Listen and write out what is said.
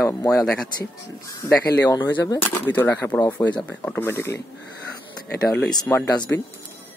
ময়লা দেখাচ্ছি, দেখাইলে অন হয়ে যাবে, ভিতরে রাখার পর অফ হয়ে যাবে অটোমেটিকলি। এটা হলো স্মার্ট ডাস্টবিন।